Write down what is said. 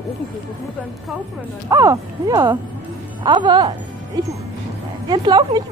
Ofenkuchen, das muss eins kaufen. Oh, ja. Aber ich... Jetzt lauf nicht.